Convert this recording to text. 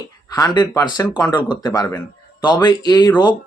100% control করতে পারবেন। তবে এই রোগ